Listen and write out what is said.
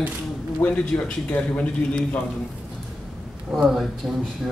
When did you actually get here? When did you leave London? Well, I came here.